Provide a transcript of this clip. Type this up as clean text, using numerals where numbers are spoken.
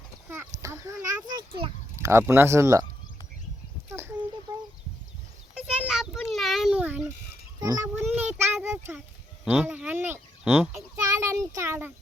आपण असंच. आपण असला. आपण ते चला, आपण आणू आणू. चला, आपण नाही ताजच. हं? चला, हा नाही. हं? चालन चालन.